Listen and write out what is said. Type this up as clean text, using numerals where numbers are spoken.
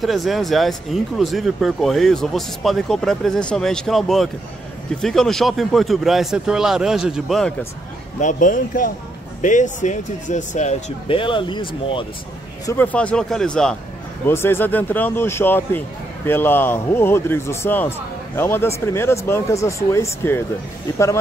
R$ 300, inclusive por correios, ou vocês podem comprar presencialmente aqui na banca, que fica no Shopping Porto Brás, setor laranja de bancas, na banca B117, Bela Liz Modas. Super fácil de localizar. Vocês adentrando o shopping pela Rua Rodrigues dos Santos, é uma das primeiras bancas à sua esquerda. E para